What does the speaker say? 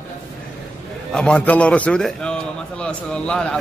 أمانة الله ورسوله؟ لا والله أمانة الله ورسوله والله العظيم.